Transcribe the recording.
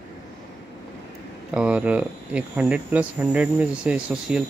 और एक 100 + 100 में जैसे सोशल।